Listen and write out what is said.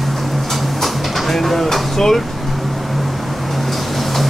And salt.